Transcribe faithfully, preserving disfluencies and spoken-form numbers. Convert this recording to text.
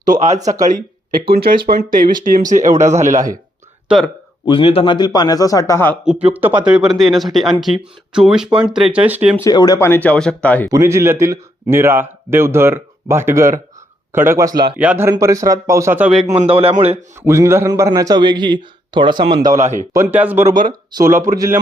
तो आज सकाळी एकोणचाळीस पॉईंट तेवीस T M C एवढा झालेला आहे. तर उजनी धरणातील पाण्याचा साठा हा उपयुक्त पातळीपर्यंत येण्यासाठी आणखी चोवीस पॉईंट त्रेचाळीस T M C एवढ्या पाण्याची आवश्यकता आहे. पुणे जिल्ह्यातील निरा, देवधर, भाटघर, खडकवासला या धरण परिसरात पावसाचा वेग मंदावल्यामुळे उजनी धरण भरण्याचा वेगही थोडासा मंदावला आहे. पण त्याचबरोबर सोलापूर जिल्ह्या.